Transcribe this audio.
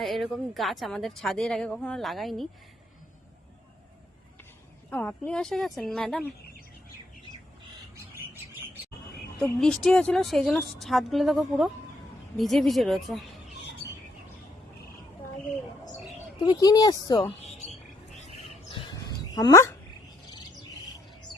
এরকম গাছ আমাদের ছাদে এর আগে কখনো লাগাইনি। ও, আপনিও এসে গেছেন ম্যাডাম। তো বৃষ্টি হয়েছিল, সেই জন্য ছাদগুলো দেখো পুরো ভিজে ভিজে রয়েছে। তুমি কি নিয়ে এসছো আম্মা?